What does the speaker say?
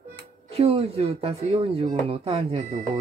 90足す45のタンジェント